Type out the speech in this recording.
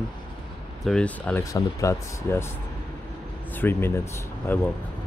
There is Alexanderplatz, just 3 minutes by walk.